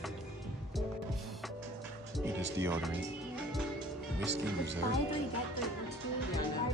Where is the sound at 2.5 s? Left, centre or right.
Centre.